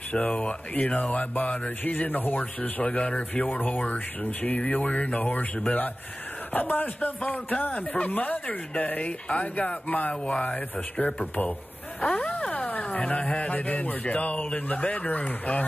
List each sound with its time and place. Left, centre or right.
0.4 s speech: left
2.9 s speech: left
7.7 s speech: left
10.5 s speech: left
12.0 s a sound: left
12.5 s a sound: left
13.2 s speech: left